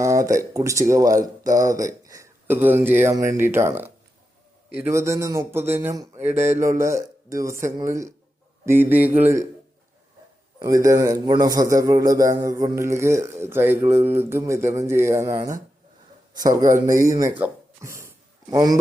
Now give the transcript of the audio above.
കുടിശ്ശിക വരുത്താതെ വിതരണം ചെയ്യാൻ വേണ്ടിയിട്ടാണ്. 20-നും 30-നും ഇടയിലുള്ള ദിവസങ്ങളിൽ രീതികളിൽ വിതരണം ഗുണഭോക്താക്കളുടെ ബാങ്ക് അക്കൗണ്ടിലേക്ക് കൈകളിലേക്കും വിതരണം ചെയ്യാനാണ് സർക്കാരിന്റെ ഈ നീക്കം. മുൻപ്.